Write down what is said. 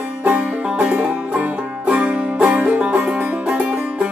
(no speech)